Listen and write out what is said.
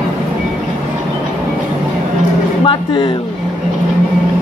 Matheus!